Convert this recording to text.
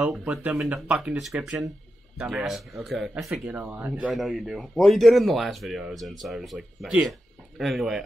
Put them in the fucking description. Dumbass. Yeah, okay. I forget a lot. I know you do. Well, you did in the last video I was in, so I was like, nice. Yeah. Anyway,